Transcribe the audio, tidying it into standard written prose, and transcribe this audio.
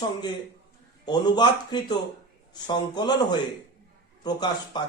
সঙ্গে অনুবাদকৃত সংকলন হয়ে প্রকাশ পাচ্ছে।